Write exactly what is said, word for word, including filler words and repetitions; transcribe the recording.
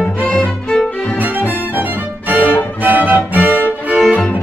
(no speech)